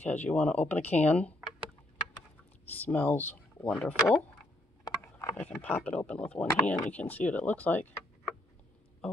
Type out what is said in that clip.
Because you want to open a can. Smells wonderful. If I can pop it open with one hand, you can see what it looks like.